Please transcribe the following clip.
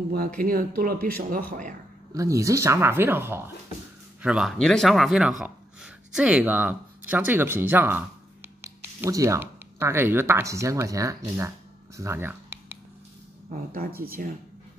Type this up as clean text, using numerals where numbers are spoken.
我肯定多了比少了好呀。那你这想法非常好啊，是吧？你这想法非常好。这个像这个品相啊，估计啊，大概也就大几千块钱，现在市场价。哦，大几千。